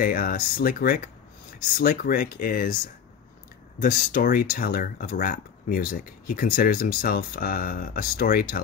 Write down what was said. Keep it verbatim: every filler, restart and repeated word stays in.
Uh, Slick Rick. Slick Rick is the storyteller of rap music. He considers himself uh, a storyteller.